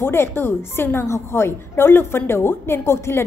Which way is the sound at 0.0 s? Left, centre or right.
Left.